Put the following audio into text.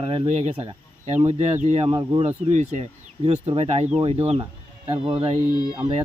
লইয়া গেছে গা। এর মধ্যে যে আমার গরুটা চুরি হয়েছে, গৃহস্থর বাড়িতে আইবো এটাও না। তারপর এই আমরা।